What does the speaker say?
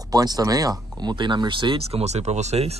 Ocupantes também, ó, como tem na Mercedes, que eu mostrei pra vocês.